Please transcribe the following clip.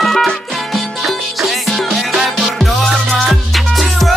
Hey, rapper Dorman.